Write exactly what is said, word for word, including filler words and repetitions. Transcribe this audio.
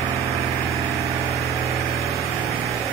(no speech)